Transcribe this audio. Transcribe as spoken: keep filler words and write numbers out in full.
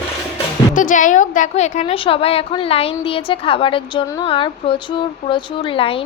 তো যাই হোক, দেখো এখানে সবাই এখন লাইন দিয়েছে খাবারের জন্য, আর প্রচুর প্রচুর লাইন।